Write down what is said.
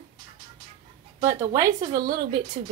But the waist is a little bit too